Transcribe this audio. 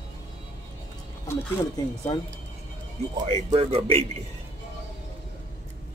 I'm the king of the king, son. You are a burger baby.